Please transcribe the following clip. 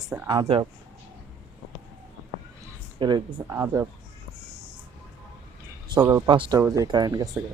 আজাব, এটা হইতেছে আজাব। সকাল 5টা বাজে কারেন্ট গেছে।